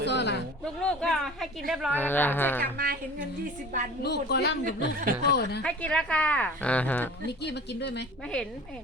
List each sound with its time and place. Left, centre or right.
0.0 s a sound: left
0.6 s a woman's voice: centre
2.7 s speech: right
4.0 s speech: left
4.6 s speech: right
5.3 s speech: left
5.6 s a woman's voice: centre
7.3 s speech: left